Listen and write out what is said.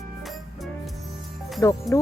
ดก